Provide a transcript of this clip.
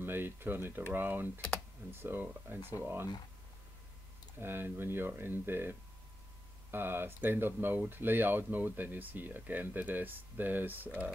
May turn it around and so on. And when you're in the standard mode, layout mode, then you see again that there's